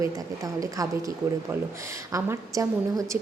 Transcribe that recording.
হয়ে থাকে তাহলে খাবে কী করে বলো? আমার যা মনে হচ্ছে।